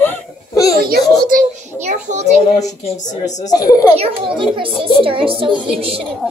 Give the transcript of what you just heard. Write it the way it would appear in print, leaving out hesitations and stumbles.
Well, you're holding. No, she can't see her sister. You're holding her sister, so you shouldn't.